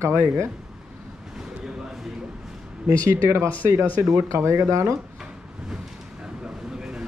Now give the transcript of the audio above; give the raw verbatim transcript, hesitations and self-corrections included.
Cover එක. මේ sheet එකට පස්සේ ඊට පස්සේ ඩුවට් කවර් එක දානවා.